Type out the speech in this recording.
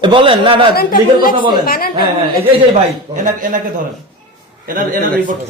বলেন, না না, লিগেল কথা বলেন। হ্যাঁ, এই যে ভাই, এনাকে ধরেন, এনার রিপোর্ট।